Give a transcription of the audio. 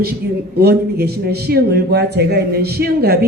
의원님이 계시는 시흥을과 제가 있는 시흥갑이.